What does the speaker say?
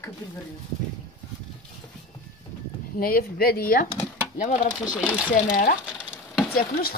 كب البريو هنايا في البادية، الا ما ضربتوش عليه التماره ما تاكلوش.